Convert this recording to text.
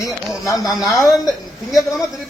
நான் திங்கட்கிழமை திருப்பி.